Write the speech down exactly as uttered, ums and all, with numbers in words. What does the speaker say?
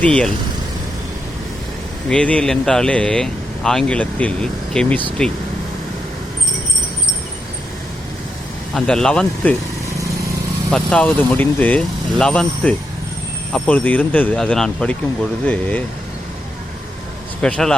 வேதியியல் வேதியியல் என்றாலே ஆங்கிலத்தில் கெமிஸ்ட்ரி. அந்த லெவன்த்து, பத்தாவது முடிந்து லெவன்த்து அப்பொழுது இருந்தது. அது நான் படிக்கும் பொழுது ஸ்பெஷலாக.